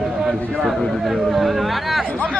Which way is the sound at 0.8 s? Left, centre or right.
Centre.